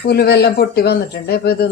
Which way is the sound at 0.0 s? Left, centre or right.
Left.